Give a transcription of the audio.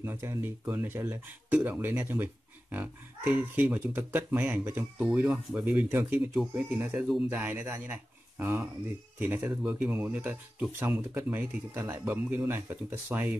Nó sẽ Nikon nó sẽ tự động lấy nét cho mình. Đó. Thế khi mà chúng ta cất máy ảnh vào trong túi đúng không? Bởi vì bình thường khi mà chụp ấy thì nó sẽ zoom dài nó ra như này. Đó, thì nó sẽ rất vướng. Khi mà muốn chúng ta chụp xong, chúng ta cất máy thì chúng ta lại bấm cái nút này và chúng ta xoay.